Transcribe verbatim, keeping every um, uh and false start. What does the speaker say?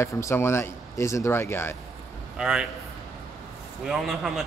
From someone that isn't the right guy. All right. We all know how much.